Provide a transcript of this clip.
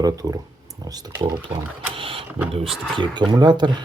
Температуру. Ось такого плану. Буде ось такий акумулятор.